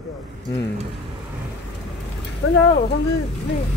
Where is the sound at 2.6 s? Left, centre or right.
Centre.